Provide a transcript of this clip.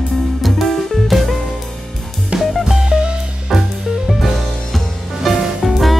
(no speech)